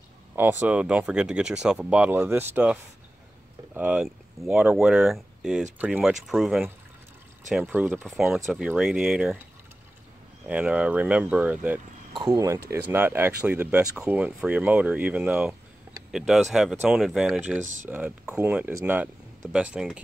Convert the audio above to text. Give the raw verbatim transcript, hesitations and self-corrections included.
Also, don't forget to get yourself a bottle of this stuff. Uh, WaterWetter is pretty much proven to improve the performance of your radiator. And uh, remember that coolant is not actually the best coolant for your motor, even though it does have its own advantages. Uh, coolant is not the best thing to keep.